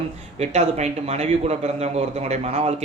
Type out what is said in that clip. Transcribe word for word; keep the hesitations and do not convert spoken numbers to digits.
எட்டாவது பாயிண்ட், மனைவி கூட பிறந்தவங்க ஒருத்தவங்களுடைய மன வாழ்க்கை.